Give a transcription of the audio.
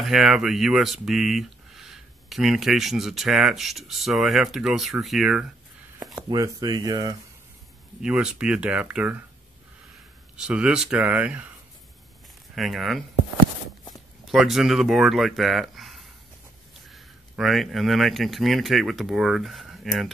Have a USB communications attached, so I have to go through here with the USB adapter. So this guy, hang on, plugs into the board like that, right? And then I can communicate with the board and